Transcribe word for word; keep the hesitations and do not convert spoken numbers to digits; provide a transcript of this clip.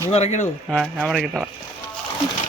നീ മറക്കണോ? ആ, ഞാൻ മടക്കിട്ടോളാം.